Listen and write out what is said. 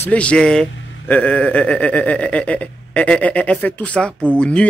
Le jet, elle fait tout ça pour nuire.